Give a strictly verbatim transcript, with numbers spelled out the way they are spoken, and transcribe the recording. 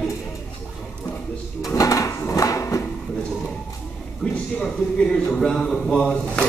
So don't go out this door. But it's okay. Can we just give our fifth graders a round of applause?